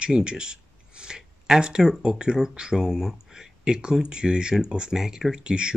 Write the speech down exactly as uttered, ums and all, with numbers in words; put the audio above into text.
Changes. After ocular trauma, a contusion of macular tissue.